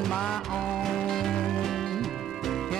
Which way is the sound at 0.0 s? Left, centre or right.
Centre.